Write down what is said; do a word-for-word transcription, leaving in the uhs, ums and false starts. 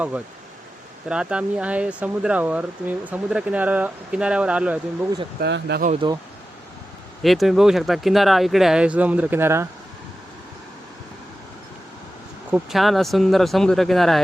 स्वागत. तर आता मी आहे समुद्रावर. तुम्ही समुद्र किनारा किनाऱ्यावर आलो आहे. तुम्ही बघू शकता, दाखवतो. हे तुम्ही बघू शकता, किनारा इकडे आहे, समुद्र किनारा. खूप छान सुंदर समुद्र किनारा आहे.